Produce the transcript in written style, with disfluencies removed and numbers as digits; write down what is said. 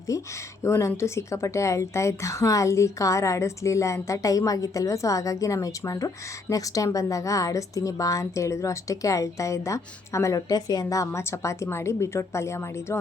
ಇವನಂತೂ ಸಿಕ್ಕಾಪಟ್ಟೆ ಅಳ್ತಾ ಇದ್ದ, ಅಲ್ಲಿ ಕಾರ್ ಆಡಿಸ್ಲಿಲ್ಲ ಅಂತ. ಟೈಮ್ ಆಗಿತ್ತಲ್ವ, ಸೊ ಹಾಗಾಗಿ ನಮ್ಮ ಯಜಮಾನ್ರು ನೆಕ್ಸ್ಟ್ ಟೈಮ್ ಬಂದಾಗ ಆಡಿಸ್ತೀನಿ ಬಾ ಅಂತ ಹೇಳಿದ್ರು. ಅಷ್ಟಕ್ಕೆ ಅಳ್ತಾ ಇದ್ದ. ಆಮೇಲೆ ಹೊಟ್ಟೆ ಹಸಿ ಅಂದ. ಅಮ್ಮ ಚಪಾತಿ ಮಾಡಿ ಬೀಟ್ರೋಟ್ ಪಲ್ಯ ಮಾಡಿದರು.